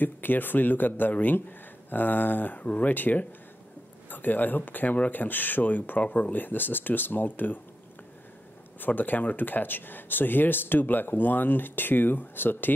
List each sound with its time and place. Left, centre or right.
0.0 s speech: left
8.7 s speech: left